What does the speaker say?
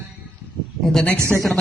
In the next.